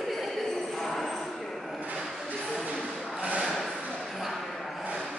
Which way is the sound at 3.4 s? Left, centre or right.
Centre.